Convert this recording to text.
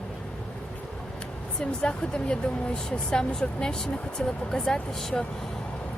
Цим заходом, я думаю, що саме Жовтневщина хотіла показати, що